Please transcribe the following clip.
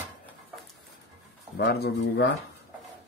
Bardzo długa.